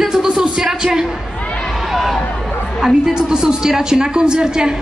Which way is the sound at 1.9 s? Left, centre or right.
Centre.